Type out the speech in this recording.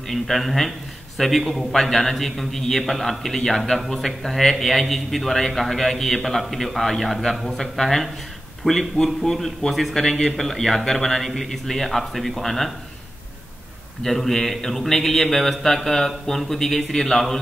Intern हैं, सभी को भोपाल जाना चाहिए क्योंकि ये पल आपके लिए यादगार हो सकता है। AIGGP द्वारा ये कहा गया है कि ये पल आपके लिए यादगार हो सकता है। फुल कोशिश करेंगे ये पल यादगार बनाने के लिए, इसलिए आप सभी को आना जरूरी है। रुकने के लिए व्यवस्था का कौन को दी गई? श्री लाहौल।